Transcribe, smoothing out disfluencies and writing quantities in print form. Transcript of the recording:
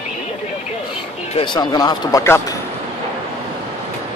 Okay, so I'm gonna have to back up.